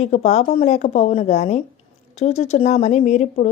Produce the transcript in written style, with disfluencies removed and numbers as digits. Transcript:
మీకు పాపము లేకపోవును గాని చూచుచున్నామని మీరిప్పుడు.